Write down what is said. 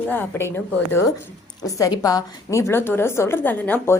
அப்படின்னும் போது, சரிப்பா நீ இவ்வளோ தூரம் சொல்றதால நான்.